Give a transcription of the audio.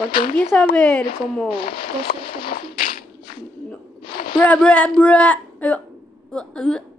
Porque empieza a ver como cosas así. No. Bra, bra, bra.